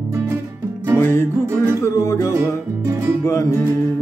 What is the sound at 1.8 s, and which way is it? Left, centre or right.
Music, left.